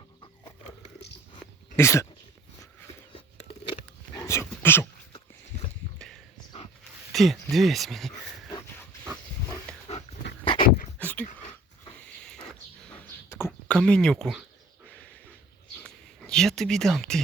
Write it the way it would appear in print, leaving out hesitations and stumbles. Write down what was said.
Іди сюди. Все, пішов. Ти, дивись мені. Стой. Таку каменюку. Я тобі дам, ти.